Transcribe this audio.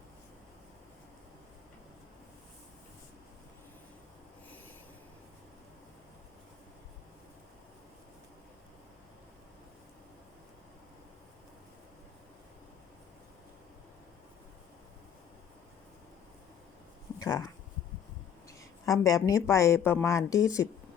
ค่ะ ทำแบบนี้ไปประมาณที่10